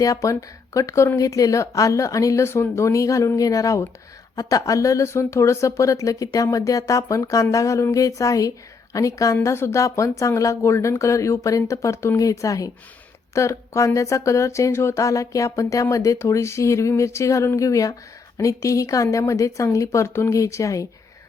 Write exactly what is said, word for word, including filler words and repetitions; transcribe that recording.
आपण कट करून घेतलेलं आलं आणि लसूण दोन्ही घालून घेणार आहोत. आता आलं लसूण थोडंसं परतलं की त्यामध्ये आता आपण कांदा घालून घ्यायचा आहे आणि कांदासुद्धा आपण चांगला गोल्डन कलर येऊपर्यंत परतून घ्यायचा आहे. तर कांद्याचा कलर चेंज होत आला की आपण त्यामध्ये थोडीशी हिरवी मिरची घालून घेऊया आणि तीही कांद्यामध्ये चांगली परतून घ्यायची आहे.